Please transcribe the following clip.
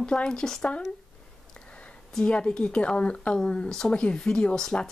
Plantje staan. Die heb ik in sommige video's laten.